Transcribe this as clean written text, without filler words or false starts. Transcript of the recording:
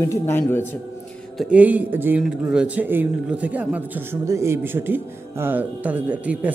29 রয়েছে। তো এই যে ইউনিটগুলো রয়েছে, এই ইউনিটগুলো থেকে আমাদের ছোটো সময়দের এই বিষয়টি তাদের একটি।